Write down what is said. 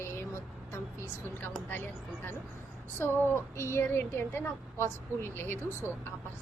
మొత్తం పీస్ఫుల్గా ఉండాలి అనుకుంటాను. సో ఈ ఇయర్ ఏంటి అంటే నాకు పాసిబుల్ లేదు. సో ఆ.